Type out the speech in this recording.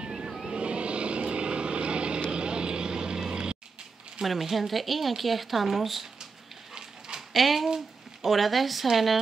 Bueno, mi gente, y aquí estamos en hora de cena.